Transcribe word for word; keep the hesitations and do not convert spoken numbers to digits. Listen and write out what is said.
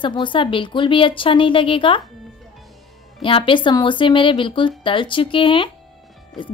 समोसा बिल्कुल भी अच्छा नहीं लगेगा। यहाँ पे समोसे मेरे बिल्कुल तल चुके हैं।